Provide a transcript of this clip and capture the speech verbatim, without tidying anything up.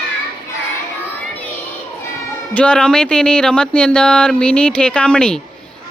જો આ રમતીની રમતની અંદર મિની ઠેકામણી.